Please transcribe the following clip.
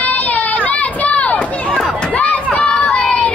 Let's go! Let's go!